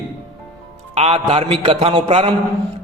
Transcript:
આ ધાર્મિક કથાનો પ્રારંભ.